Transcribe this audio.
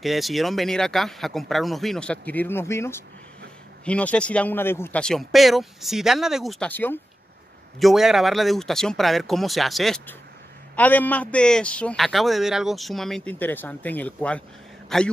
Que decidieron venir acá a comprar unos vinos, a adquirir unos vinos. Y no sé si dan una degustación, pero si dan la degustación, yo voy a grabar la degustación para ver cómo se hace esto. Además de eso, acabo de ver algo sumamente interesante en el cual hay